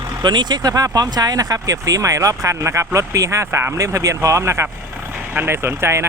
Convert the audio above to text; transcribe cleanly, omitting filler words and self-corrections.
ตัวนี้เช็คสภาพพร้อมใช้นะครับ เก็บสีใหม่รอบคันนะครับ รถปี 53 เล่มทะเบียนพร้อมนะครับ ท่านใดสนใจนะ